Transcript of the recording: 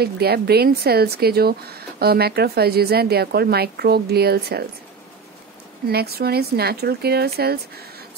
लिख दिया है। ब्रेन सेल्स के जो मैक्रोफेजेस हैं they are called microglial cells. Next one is natural killer cells.